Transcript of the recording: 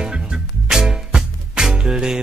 (no speech)